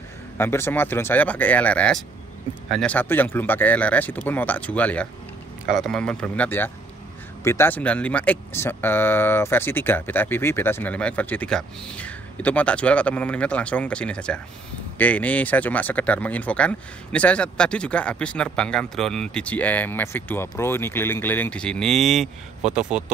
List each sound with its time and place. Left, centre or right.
0.4 s speech: centre